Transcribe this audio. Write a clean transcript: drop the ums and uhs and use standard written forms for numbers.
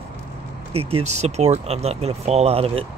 It gives support. I'm not going to fall out of it.